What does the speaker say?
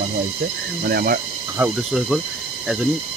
মানুহ আহিছে। মানে আমাৰ অহাৰ উদ্দেশ্য হৈ গ'ল এজনী।